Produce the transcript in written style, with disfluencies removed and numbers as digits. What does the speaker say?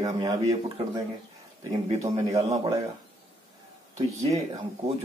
हम यहाँ भी ये पुट कर देंगे, लेकिन बी तो हमें निकालना पड़ेगा। तो ये हमको जो।